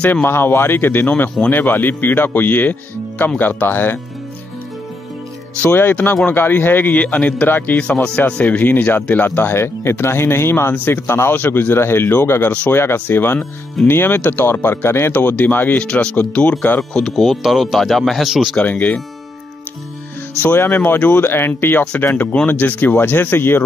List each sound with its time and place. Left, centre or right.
0.0 s speech: left
5.7 s speech: left
7.8 s speech: centre; by 10.7 s left
10.7 s speech: left
11.1 s speech: left
15.1 s speech: left
15.9 s speech: centre
16.2 s speech: left
17.1 s speech: centre
18.6 s speech: left
20.5 s speech: left